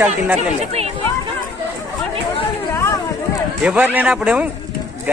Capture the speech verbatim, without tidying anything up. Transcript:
తిన్నట్లే. ఎవరు లేనప్పుడేమో.